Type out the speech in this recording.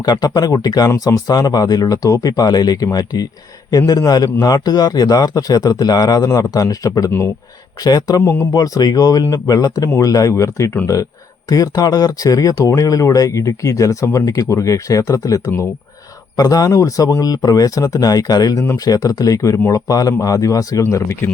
കട്ടപ്പന കുട്ടിക്കാനം സംസ്ഥാന പാതയിലുള്ള തോപ്പിപ്പാലയിലേക്ക് മാറ്റി. എന്നിരുന്നാലും നാട്ടുകാർ യഥാർത്ഥ ക്ഷേത്രത്തിൽ ആരാധന നടത്താൻ ഇഷ്ടപ്പെടുന്നു. ക്ഷേത്രം മുങ്ങുമ്പോൾ ശ്രീകോവിലിന് വെള്ളത്തിന് മുകളിലായി ഉയർത്തിയിട്ടുണ്ട്. തീർത്ഥാടകർ ചെറിയ തോണികളിലൂടെ ഇടുക്കി ജലസംഭരണിക്ക് കുറുകെ ക്ഷേത്രത്തിലെത്തുന്നു. പ്രധാന ഉത്സവങ്ങളിൽ പ്രവേശനത്തിനായി കരയിൽ നിന്നും ക്ഷേത്രത്തിലേക്ക് ഒരു മുളപ്പാലം ആദിവാസികൾ നിർമ്മിക്കുന്നു.